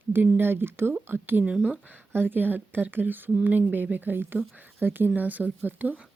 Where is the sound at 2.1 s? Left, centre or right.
Right.